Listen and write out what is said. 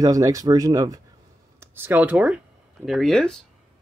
2000X version of Skeletor. There he is.